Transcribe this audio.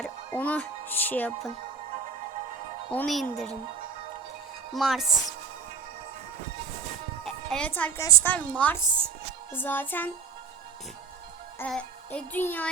Onu şey yapın. Onu indirin. Mars. Evet arkadaşlar, Mars zaten dünya.